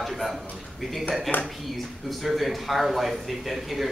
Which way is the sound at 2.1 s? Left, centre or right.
Centre.